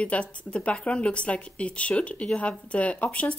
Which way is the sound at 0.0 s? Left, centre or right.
Centre.